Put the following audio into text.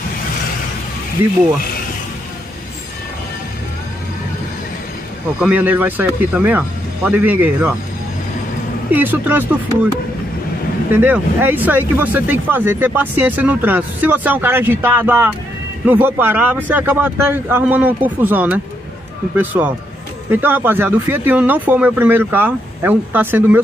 De boa. O caminhoneiro vai sair aqui também, ó. Pode vir, guerreiro, ó. E isso, o trânsito flui. Entendeu? É isso aí que você tem que fazer, ter paciência no trânsito. Se você é um cara agitado, ah, não vou parar, você acaba até arrumando uma confusão, né? Com o pessoal. Então, rapaziada, o Fiat Uno não foi o meu primeiro carro, tá sendo o meu